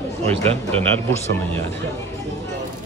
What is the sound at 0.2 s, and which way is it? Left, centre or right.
Speech, centre.